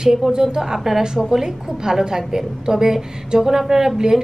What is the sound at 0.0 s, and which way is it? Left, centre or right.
A woman's voice, centre.